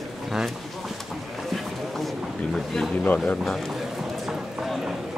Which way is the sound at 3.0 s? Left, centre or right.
Left.